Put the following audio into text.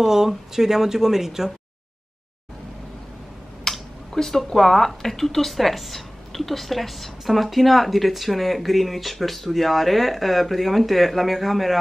Ci vediamo oggi pomeriggio. Questo qua è tutto stress, tutto stress. Stamattina direzione Greenwich per studiare, praticamente la mia camera